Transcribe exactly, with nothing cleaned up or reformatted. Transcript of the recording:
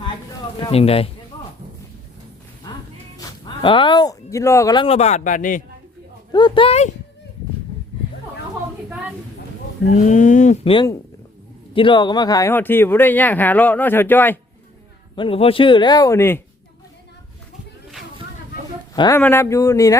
ยังไง เอาจิรอกำลังระบาดบาดนี้ โอ้ตาย อืมเมียง จิรอก็มาขายฮอดที่บ่ได้ย่างหาเลาะเนาะชาวจ้อย มันก็พอชื่อแล้วอันนี้ อ่ามานับอยู่นี่นะ